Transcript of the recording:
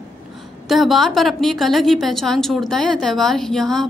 त्यौहार पर अपनी एक अलग ही पहचान छोड़ता है। यह त्यौहार यहाँ।